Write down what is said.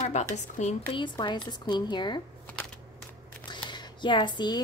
About this queen, please. Why is this queen here? Yeah, see,